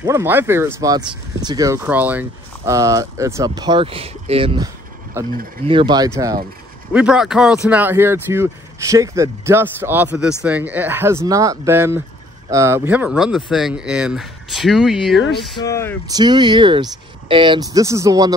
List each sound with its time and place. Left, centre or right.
0.0 s speech: centre
5.7 s speech: centre
15.5 s speech: centre
16.1 s speech: centre